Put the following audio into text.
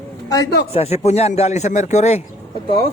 Ay, Dok. Sa sipon yan, galing sa Mercury. Ito?